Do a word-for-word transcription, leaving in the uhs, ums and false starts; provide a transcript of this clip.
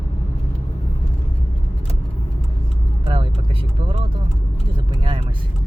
Правий показчик повороту і зупиняємось.